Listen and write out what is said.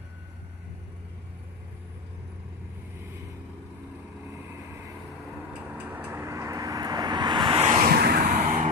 (no speech)